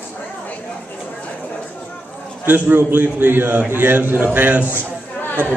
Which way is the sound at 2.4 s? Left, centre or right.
Right.